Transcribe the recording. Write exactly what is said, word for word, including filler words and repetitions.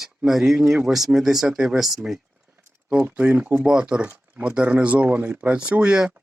На рівні вісімдесяти восьми. Тобто інкубатор модернізований працює.